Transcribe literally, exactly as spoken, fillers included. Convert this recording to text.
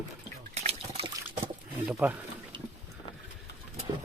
Ito pa.